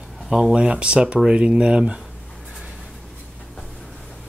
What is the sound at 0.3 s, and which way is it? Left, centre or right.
Speech, centre.